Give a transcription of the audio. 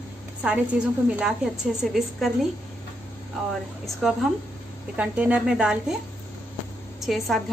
सारी चीज़ों को मिला के अच्छे से विस्क कर ली और इसको अब हम कंटेनर में डाल के 6-7।